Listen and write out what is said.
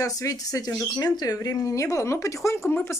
Сейчас, видите, с этим документами времени не было. Но потихоньку мы